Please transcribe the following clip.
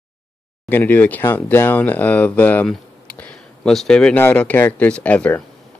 We're going to do a countdown of most favorite Naruto characters ever.